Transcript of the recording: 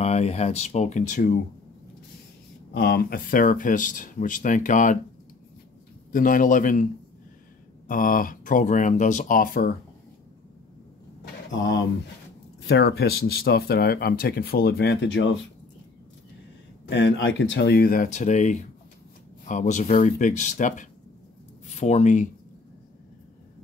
I had spoken to a therapist, which thank God the 9/11 program does offer therapists and stuff that I'm taking full advantage of. And I can tell you that today was a very big step for me.